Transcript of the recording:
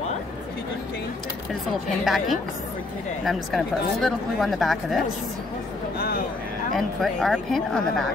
There's little pin backings, and I'm just going to put a little glue on the back of this and put our pin on the back.